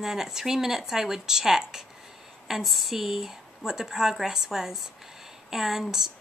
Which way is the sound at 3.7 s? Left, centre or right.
Centre.